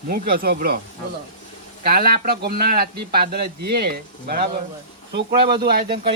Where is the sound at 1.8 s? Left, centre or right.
Right.